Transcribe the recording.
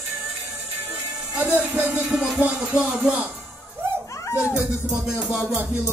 I dedicate this to my partner, Bob Rock. Dedicate this to my man, Bob Rock. He a little